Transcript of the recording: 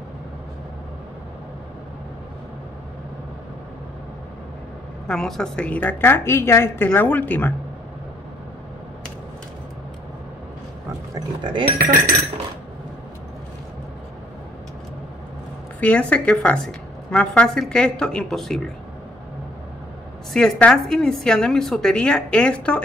Vamos a seguir acá y ya esta es la última. Vamos a quitar esto. Fíjense qué fácil. Más fácil que esto, imposible. Si estás iniciando en bisutería, esto